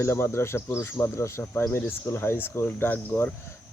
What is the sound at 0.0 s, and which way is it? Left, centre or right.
Speech, left.